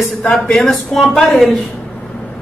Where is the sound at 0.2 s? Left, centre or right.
Left.